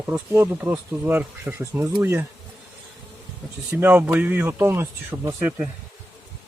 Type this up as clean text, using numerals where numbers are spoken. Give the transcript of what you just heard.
Розплоду просто зверху, ще щось внизу є. Значить, сім'я в бойовій готовності, щоб носити.